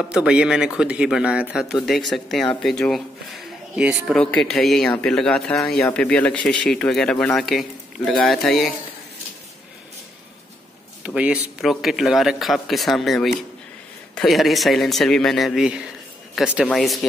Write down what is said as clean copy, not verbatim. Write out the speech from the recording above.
अब तो भैया मैंने खुद ही बनाया था। तो देख सकते हैं यहाँ पे जो ये स्प्रोकेट है ये यहाँ पे लगा था, यहाँ पे भी अलग से शीट वगैरह बना के लगाया था ये। तो भैया स्प्रोकेट लगा रखा आपके सामने भाई। तो यार ये साइलेंसर भी मैंने अभी कस्टमाइज़ किया।